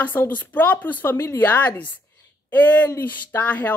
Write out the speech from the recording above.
Dos próprios familiares, ele está